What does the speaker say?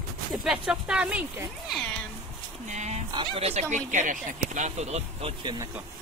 Te becsaptál minket? Nem. Nem. Akkor ezek mit keresnek itt, látod? Ott jönnek a...